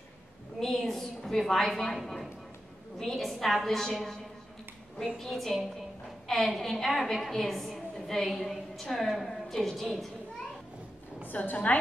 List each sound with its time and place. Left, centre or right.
0.6 s a woman's voice: centre
11.2 s a woman's voice: left